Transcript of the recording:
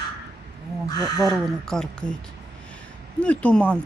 О, ворона каркает. Ну и туман.